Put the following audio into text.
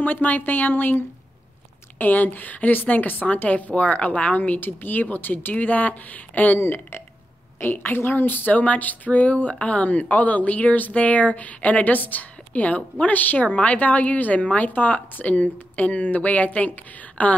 With my family. And I just thank Ahsante for allowing me to be able to do that. And I learned so much through all the leaders there. And I just, want to share my values and my thoughts and the way I think.